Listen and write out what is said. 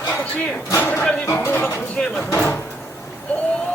혹시 무슨 색깔인지 두 분 다 동시에 맞춰요.